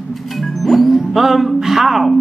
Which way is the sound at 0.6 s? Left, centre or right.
Centre.